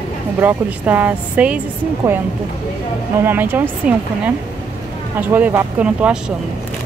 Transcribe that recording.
O brócolis está 6,50. Normalmente é uns 5, né? Mas vou levar porque eu não tô achando.